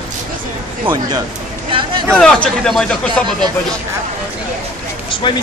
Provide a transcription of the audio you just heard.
Mondjad. Na, csak ide majd, akkor szabadabb vagyok. És majd.